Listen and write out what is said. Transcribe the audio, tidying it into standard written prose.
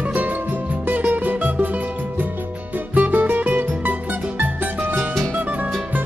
(no speech)